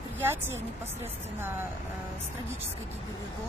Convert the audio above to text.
Предприятие непосредственно с трагической гибелью.